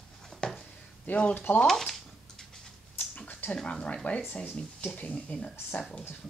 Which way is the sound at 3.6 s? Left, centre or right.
Left.